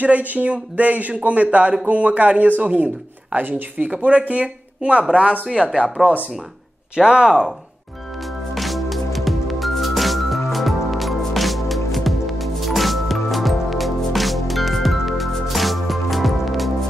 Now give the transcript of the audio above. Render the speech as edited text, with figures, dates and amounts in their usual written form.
Direitinho, deixe um comentário com uma carinha sorrindo. A gente fica por aqui, um abraço e até a próxima. Tchau!